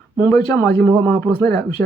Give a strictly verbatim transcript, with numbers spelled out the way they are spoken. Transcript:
मुंबईच्या माजी महापौर असणाऱ्या विशाखा.